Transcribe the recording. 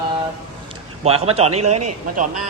บอกให้เขามาจอดนี่เลยนี่ มาจอดหน้า